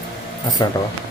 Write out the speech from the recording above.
అట్లా అంటావా?